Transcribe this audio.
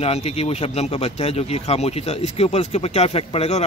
नानके की वो शबनम का बच्चा है जो कि खामोशी था, इसके ऊपर क्या इफेक्ट पड़ेगा और?